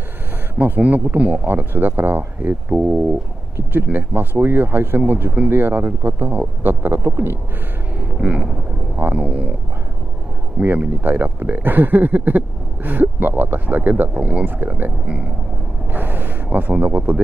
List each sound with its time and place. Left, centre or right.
0.6 s speech: right
1.5 s speech: right
2.7 s a sound: right
3.7 s speech: right
5.0 s speech: right
5.5 s speech: right
8.0 s vehicle: right
8.9 s a sound: right
10.6 s speech: right
15.9 s gasp: right
16.4 s speech: right